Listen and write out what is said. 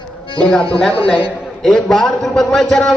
मी गातो, काय म्हणणं आहे? एक बार तिरुपत माईच्या नाव.